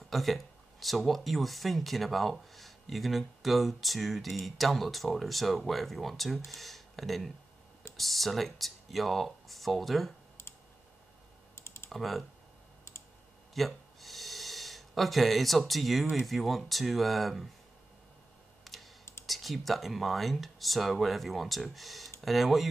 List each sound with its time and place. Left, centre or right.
0.1 s speech: centre
11.5 s typing: left
11.9 s speech: centre
13.6 s speech: centre
18.6 s computer keyboard: centre
19.2 s speech: centre